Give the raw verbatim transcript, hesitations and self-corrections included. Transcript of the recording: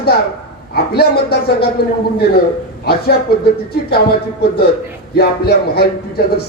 खासदार आपल्या मतदारसंघातलं निवडून देणं, अशा पद्धतीची कामाची पद्धत ही आपल्या महायुतीच्या जर.